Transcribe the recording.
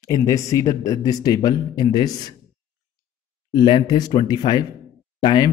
In this, see this table, in this length is 25, time.